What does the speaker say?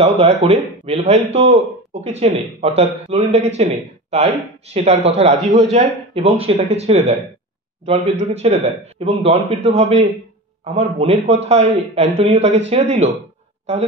দাও দয়া করে। বেলভাইল তো ওকে চেনে, অর্থাৎ ফ্লোরিন্ডাকে চেনে, তাই সে তার কথা রাজি হয়ে যায় এবং সে তাকে ছেড়ে দেয়, ডন পেড্রোকে ছেড়ে দেয়। এবং ডন পেড্রো ভাবে, আমার বোনের কথায় অ্যান্টোনিও তাকে ছেড়ে দিল, তাহলে।